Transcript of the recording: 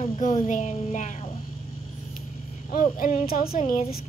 Go there now. Oh, and it's also near this.